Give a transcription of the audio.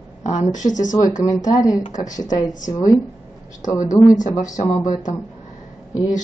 Напишите свой комментарий, как считаете вы, что вы думаете обо всем об этом и